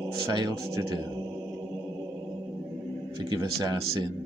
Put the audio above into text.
failed to do. Forgive us our sins.